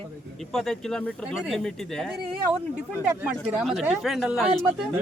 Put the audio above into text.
25 kilometre ದೊಡ್ಡ limit ಇದೆ. ಅವ್ರನ್ನ ಡಿಫೆಂಡ್ ಯಾಕೆ ಮಾಡ್ತೀರಾ ಮತ್ತೆ? ಡಿಫೆಂಡ್ ಅಲ್ಲ. ಮತ್ತೆ?